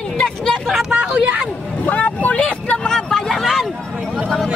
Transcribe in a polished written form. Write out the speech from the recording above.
Lintik na trabaho yan! Mga pulis na mga bayaran!